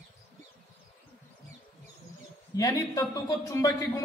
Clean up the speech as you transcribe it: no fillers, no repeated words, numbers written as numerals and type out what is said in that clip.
यानी तत्व को चुंबकीय गुण।